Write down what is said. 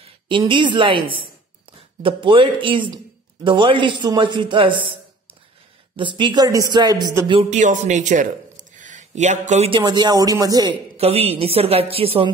In these lines, the poet is "The world is too much with us." The speaker describes the beauty of nature. या कवितेमध्ये, या ओळीमध्ये कवी निसर्गाची सौंदर्य.